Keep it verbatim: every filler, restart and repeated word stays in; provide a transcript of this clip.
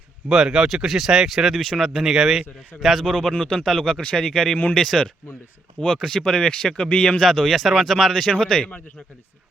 बरं, गावचे कृषी सहाय्यक शरद विश्वनाथ धनेगावे, सर, या सगळ्या- त्याचबरोबर नूतन तालुका कृषी अधिकारी मुंडे सर मुंडे सर व कृषी पर्यवेक्षक बी एम जाधव या सर्वांचं मार्गदर्शन होतंय. मार्गदर्शनाखाली सर.